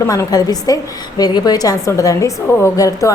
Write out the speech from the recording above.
మనం కదిపిస్తే విరిగిపోయే ఛాన్స్ ఉంటుందండి. సో గరిటతో.